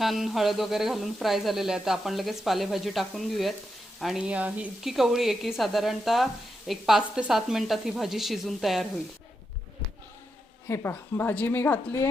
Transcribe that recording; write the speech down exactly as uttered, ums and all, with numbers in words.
छान हळद वगैरे घालून फ्राय झालेलं आहे. आता आपण लगेच पालेभाजी टाकून घेऊयात. आणि ही इतकी कवळी आहे की साधारणतः एक पाच ते सात मिनिटात ही भाजी शिजून तयार होईल. हे पहा, भाजी मी घातली आहे.